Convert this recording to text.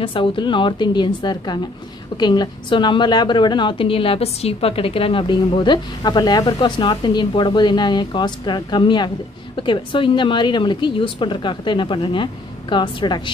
சவுத்தில் north Indians தான் இருக்காங்க, ஓகேங்களா? ஸோ நம்ம லேபரை விட north Indian labours சீப்பாக கிடைக்கிறாங்க. அப்படிங்கும்போது அப்போ labour cost north Indian போடும்போது என்ன, காஸ்ட் கம்மியாகுது, ஓகே. ஸோ இந்த மாதிரி நம்மளுக்கு யூஸ் பண்ணுறதுக்காக தான் என்ன பண்ணுறேங்க, காஸ்ட் ரிடக்ஷன்.